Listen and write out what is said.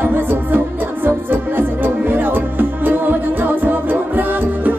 เมื่อสุขสมยามสุขสุขและสนุกวิรมอยู่ทั้งเราชอบรวมรัก